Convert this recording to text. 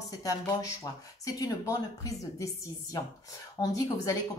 C'est un bon choix. C'est une bonne prise de décision. On dit que vous allez